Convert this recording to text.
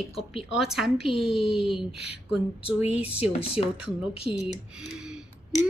Kopi O 产品，滚水烧烧汤落去。